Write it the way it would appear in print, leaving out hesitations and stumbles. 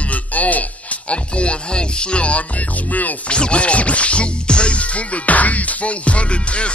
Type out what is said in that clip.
It all. I'm going wholesale, I need smell from all. Suitcase full of G's, 400 S.